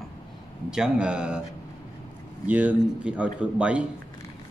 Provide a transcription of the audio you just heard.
អញ្ចឹងយើងគេឲ្យធ្វើ3។